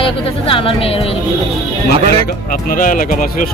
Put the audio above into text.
কইতেছে যে আমার মেয়ের এরকম। আপনারা এলাকাবাসী।